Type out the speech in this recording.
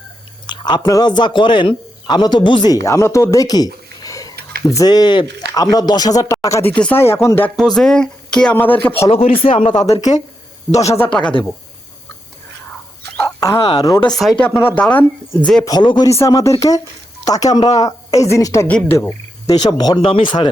আপনারা যা করেন আমরা তো বুঝি, আমরা তো দেখি যে আমরা 10,000 টাকা দিতে চাই, এখন দেখবো যে কে আমাদেরকে ফলো করেছে, আমরা তাদেরকে 10,000 টাকা দেব। হ্যাঁ, রোডের সাইডে আপনারা দাঁড়ান, যে ফলো করেছে আমাদেরকে তাকে আমরা এই জিনিসটা গিফট দেবো। এইসব ভণ্ডামি ছাড়েন।